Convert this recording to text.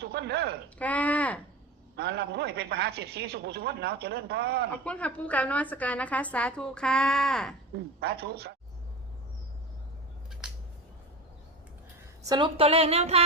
ทุกคนเด้อ ค่ะ มาร่ำรวยเป็นมหาเศรษฐีสุขสุขคนเนาะเจริญพร ขอบคุณค่ะปู่กราบนมัสการนะคะ สาธุค่ะ สาธุ สรุปตัวเลขแนวทาง